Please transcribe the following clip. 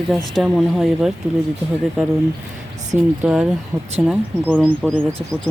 গাছটা মনে হয় এবার তুলে দিতে হবে, কারণ সিম তো আর হচ্ছে না, গরম পড়ে গেছে প্রচণ্ড।